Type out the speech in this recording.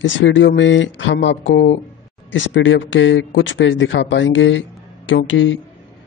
इस वीडियो में हम आपको इस PDF के कुछ पेज दिखा पाएंगे, क्योंकि।